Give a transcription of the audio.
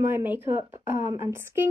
My makeup and skin.